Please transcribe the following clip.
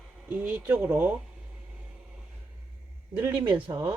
이쪽으로 늘리면서.